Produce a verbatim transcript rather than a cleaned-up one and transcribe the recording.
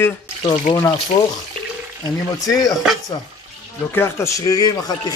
טוב, בואו נהפוך. אני מוציא החוצה. לוקח את השרירים, החתיכים.